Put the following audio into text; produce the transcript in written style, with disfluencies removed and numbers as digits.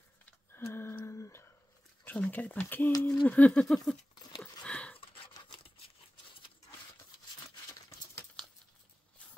And trying to get it back in.